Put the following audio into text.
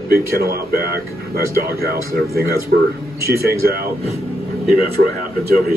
Big kennel out back, nice dog house and everything. That's where Chief hangs out. Even after what happened to him, he